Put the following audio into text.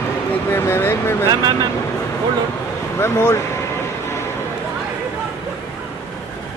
एक minute ma'am, एक minute ma'am. Ma'am ma'am ma'am, hold hold. Ma'am hold.